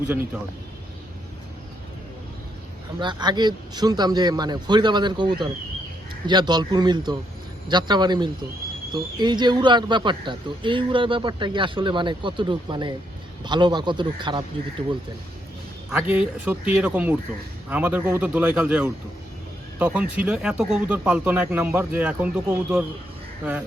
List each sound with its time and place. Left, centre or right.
3.0 s speech: centre
15.9 s speech: centre